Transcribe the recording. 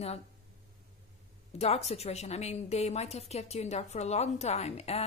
a dark situation. I mean, they might have kept you in dark for a long time,